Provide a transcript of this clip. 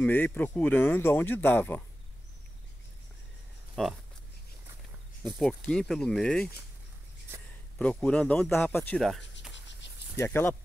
Meio, procurando aonde dava. Ó, um pouquinho pelo meio, procurando aonde dava para tirar. E aquela